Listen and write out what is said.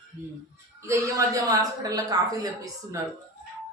ఇక ఈ మధ్య మా హాస్పిటల్లో కాఫీలు తెప్పిస్తున్నారు.